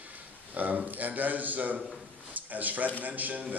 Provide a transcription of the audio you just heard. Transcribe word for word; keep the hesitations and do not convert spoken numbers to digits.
Um, and as, uh, as Fred mentioned,